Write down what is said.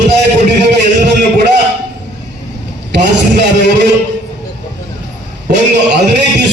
ಒತ್ತಾಯ ಕೊಟ್ಟಿದ್ದೇವೆ. ಎಲ್ಲರನ್ನೂ ಕೂಡ ತಹಸೀಲ್ದಾರ್ ಅವರು ಒಂದು 15 ದಿವಸ.